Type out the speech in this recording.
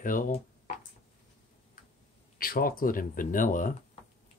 Hill. Chocolate and vanilla.